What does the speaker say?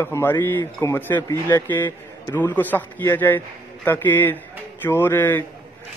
हमारी हुकूमत से अपील है कि रूल को सख्त किया जाए ताकि चोर।